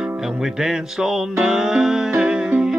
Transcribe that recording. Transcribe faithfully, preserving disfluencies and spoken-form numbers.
And we danced all night.